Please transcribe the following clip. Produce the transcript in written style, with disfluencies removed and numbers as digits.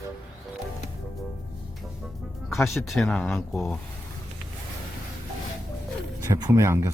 카시트에는 안 안고 제 품에 안겨서.